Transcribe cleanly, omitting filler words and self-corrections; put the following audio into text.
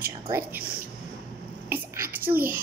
Chocolate. It's actually